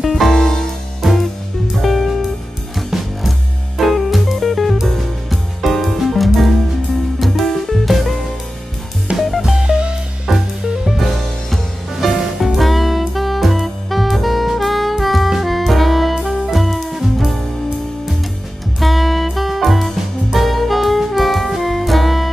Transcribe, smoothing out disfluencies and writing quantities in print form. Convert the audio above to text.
(no speech)